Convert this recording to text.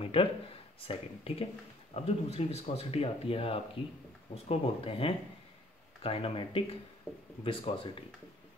Metre second. ठीक है, अब जो दूसरी विस्कोसिटी आती है आपकी, उसको बोलते हैं काइनामेटिक विस्कोसिटी।